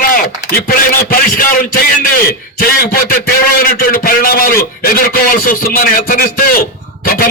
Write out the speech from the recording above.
ఇప్పుడైనా పరిష్కారం చేయండి, చేయకపోతే తీవ్రమైనటువంటి పరిణామాలు ఎదుర్కోవాల్సి వస్తుందని హెచ్చరిస్తూ.